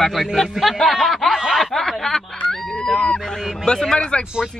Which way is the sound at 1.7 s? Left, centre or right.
Centre.